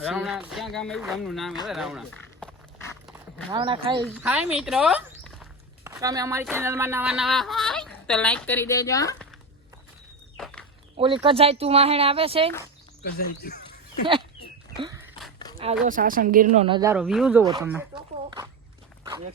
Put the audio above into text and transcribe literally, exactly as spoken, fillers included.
રાવણા ક્યાં ગામ આવ્યું? ગામનું નામ હે રાવણા. રાવણા ખાઈ. હાય મિત્રો, તમે અમારી ચેનલમાં નવા નવા હોય તો લાઈક કરી દેજો. ઓલી કજાય તું વાહેણ આવે છે. આ જો સાસણ ગીરનો નજારો, વ્યૂ જોવો તમે.